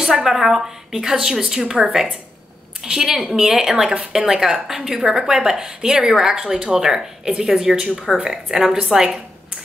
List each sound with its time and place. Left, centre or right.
0.0 s a woman's voice: centre